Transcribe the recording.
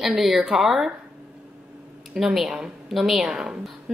Under your car? No ma'am. No ma'am.